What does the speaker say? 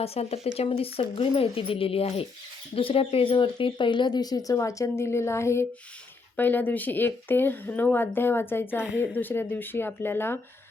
असाल तर त्याच्यामध्ये सगळी माहिती दिलेली आहे. दुसऱ्या पेजवरती पहिल्या दिवशीचं वाचन दिलेलं आहे. पहिल्या दिवशी 1 ते 9 अध्याय वाचायचा आहे. दुसऱ्या दिवशी आपल्याला.